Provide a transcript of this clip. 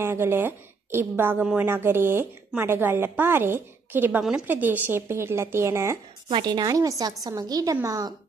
කුරුණෑගල ඉබ්බාගමුව නගරයේ මඩගල්ල පාරේ කිරිබමුණ ප්‍රදේශයේ පිහිටලා තියෙන වටිනා නිවසක් සමග ඉඩමක්.